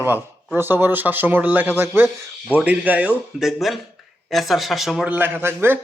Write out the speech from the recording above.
Normal ক্রসওভারও 700 model লেখা থাকবে, বডির গায়েও দেখবেন SR 700 model লেখা থাকবে।